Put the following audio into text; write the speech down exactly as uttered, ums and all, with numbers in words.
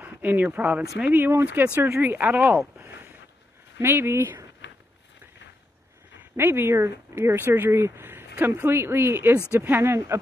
in your province. Maybe you won't get surgery at all. Maybe, maybe your, your surgery completely is dependent